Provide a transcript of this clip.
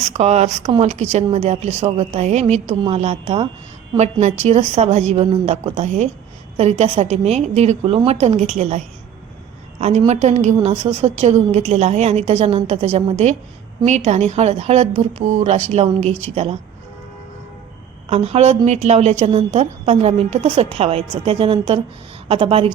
नमस्कार, कमाल किचनमध्ये आपले स्वागत आहे. मी तुम्हाला आता मटणाची रस्सा भाजी बनवून दाखवत आहे. तरी त्यासाठी मी 1.5 किलो मटण घेतलेलं आहे आणि मटण घेऊन असं स्वच्छ धुवून घेतलेलं आहे आणि त्याच्यानंतर त्याच्यामध्ये मीठ आणि हळद, हळद भरपूर अशी लावून घ्यायची त्याला. आणि हळद मीठ लावल्याच्या नंतर 15 मिनटं तसं ठेवायचं. त्याच्यानंतर आता बारीक.